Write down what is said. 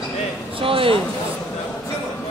Sorry.